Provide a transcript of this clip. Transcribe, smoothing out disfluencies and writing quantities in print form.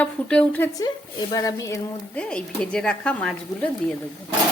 ফুটে উঠেছে, এবার আমি এর মধ্যে এই ভেজে রাখা মাছগুলো দিয়ে দেবো।